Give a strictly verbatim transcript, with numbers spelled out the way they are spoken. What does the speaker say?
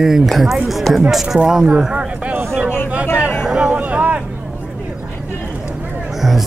Getting stronger. As